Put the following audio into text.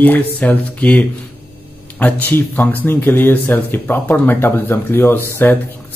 sales की अच्छी functioning के लिए, सेल्स के प्रॉपर मेटाबॉलिज्म के लिए और